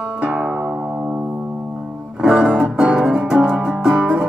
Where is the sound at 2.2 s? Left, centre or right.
Centre.